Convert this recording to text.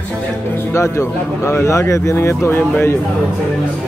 Muchachos, la verdad que tienen esto bien bello.